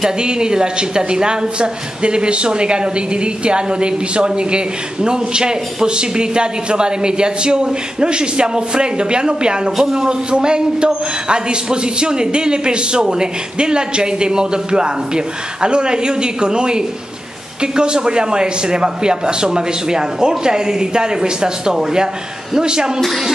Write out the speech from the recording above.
Cittadini, della cittadinanza, delle persone che hanno dei diritti, hanno dei bisogni che non c'è possibilità di trovare mediazione. Noi ci stiamo offrendo piano piano come uno strumento a disposizione delle persone, della gente in modo più ampio. Allora io dico, noi che cosa vogliamo essere qui a Somma Vesuviana? Oltre a ereditare questa storia, noi siamo un